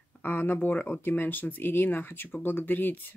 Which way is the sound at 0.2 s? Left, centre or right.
Left.